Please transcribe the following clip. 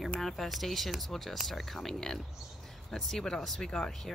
Your manifestations will just start coming in. Let's see what else we got here.